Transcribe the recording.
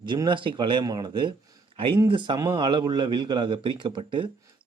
Gymnastic வளையமானது 5 சம அளவுள்ள வில்களாக பிரிக்கப்பட்டு.